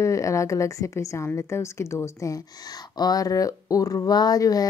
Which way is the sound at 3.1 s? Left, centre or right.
Left.